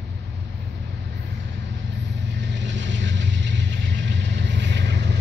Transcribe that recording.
(no speech)